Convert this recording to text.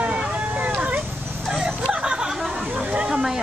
ทำไม